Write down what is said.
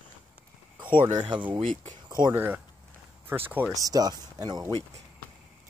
Quarter of a week, first quarter stuff in a week.